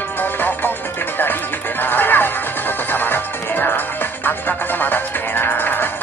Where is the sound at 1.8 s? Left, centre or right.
Left.